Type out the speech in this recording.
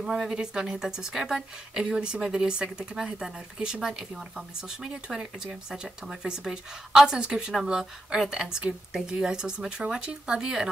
More of my videos, go and hit that subscribe button. If you want to see my videos second they come out, hit that notification button. If you want to follow me on social media, Twitter, Instagram, Snapchat, Tumblr, Facebook page, all in the description down below or at the end screen. Thank you guys so much for watching. Love you, and